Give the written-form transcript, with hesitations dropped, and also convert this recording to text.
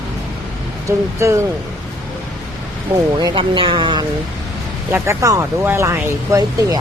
จึงจึง หมูในตำนาน แล้วก็ต่อด้วยอะไรก๋วยเตี๋ยว